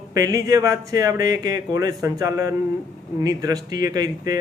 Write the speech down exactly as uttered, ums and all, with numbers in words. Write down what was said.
પહેલી જે વાત છે આપણે કે કોલેજ સંચાલનની દ્રષ્ટિએ કઈ રીતે.